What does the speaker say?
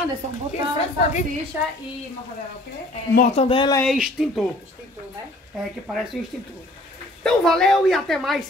Anderson, botando salsicha e mortadela o quê? Mortadela é extintor. Extintor, né? É, que parece um extintor. Então valeu e até mais.